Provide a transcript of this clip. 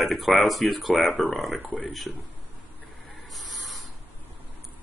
The Clausius-Clapeyron equation.